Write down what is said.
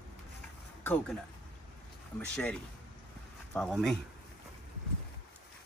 Coconut, a machete. Follow me.